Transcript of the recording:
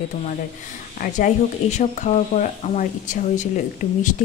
তোমাদের। আর যাই হোক, এইসব খাওয়ার পর আমার ইচ্ছা হয়েছিল একটু মিষ্টি।